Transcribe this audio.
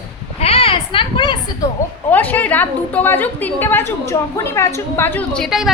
হ্যাঁ, স্নান করে এসছে তো। ও সেই রাত 2টো বাজুক 3টে বাজুক, যখনই বাজুক বাজুক, যেটাই।